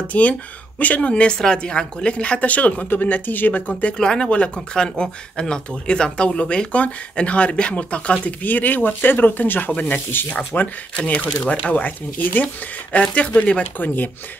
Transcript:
راضيين، مش انه الناس راضية عنكم، لكن حتى شغلكم أنتم بالنتيجة بدكم تاكلوا عنب ولا بدكم تخانقوا الناطور. إذا طولوا بالكم، نهار بيحمل طاقات كبيرة وبتقدروا تنجحوا بالنتيجة. عفوا خليني اخذ الورقة وقعت من ايدي. بتاخذوا اللي بدكم اياه.